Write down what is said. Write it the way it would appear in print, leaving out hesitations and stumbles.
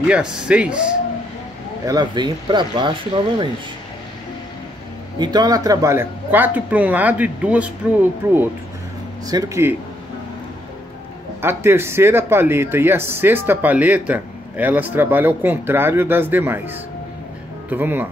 E a 6, ela vem para baixo novamente. Então ela trabalha 4 para um lado e 2 para o outro. Sendo que a terceira palheta e a sexta palheta, elas trabalham ao contrário das demais. Então vamos lá.